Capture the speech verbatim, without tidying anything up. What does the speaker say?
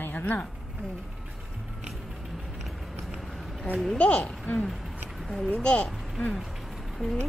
んやな。うん。なんで、うん。なんで、うん。なん。